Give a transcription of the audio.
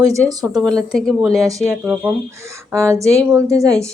ওই যে ছোটোবেলা থেকে বলে আসি একরকম, আর যেই বলতে যাই।